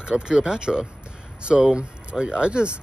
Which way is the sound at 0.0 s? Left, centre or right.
Right.